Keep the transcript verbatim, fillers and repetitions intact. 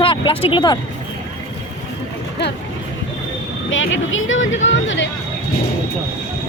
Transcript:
ধর প্লাস্টিকগুলো ধর। ব্যাগে ঢুকিয়ে নিতে বলছি কেমন ধরে।